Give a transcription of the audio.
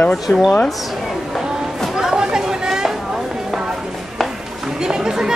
That what she wants? Hawakan mo na. Hindi na kasi.